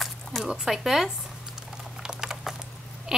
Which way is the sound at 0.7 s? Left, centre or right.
Centre.